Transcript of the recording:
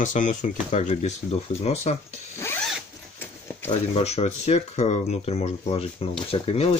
На самой сумке также без следов износа. Один большой отсек, внутрь можно положить много всякой мелочи.